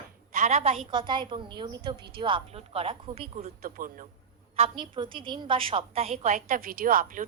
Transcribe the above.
ধারাবাহিকতা এবং নিয়মিত ভিডিও আপলোড করা খুবই গুরুত্বপূর্ণ। আপনি প্রতিদিন বা সপ্তাহে কয়েকটা ভিডিও আপলোড।